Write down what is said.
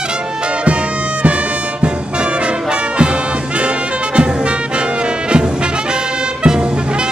(no speech)